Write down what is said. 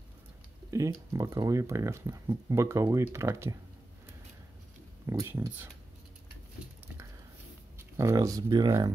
И боковые поверхности, боковые траки гусеницы. Разбираем.